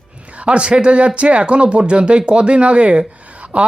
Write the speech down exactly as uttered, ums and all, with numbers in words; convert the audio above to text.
আর সেটা যাচ্ছে এখনও পর্যন্ত। এই কদিন আগে।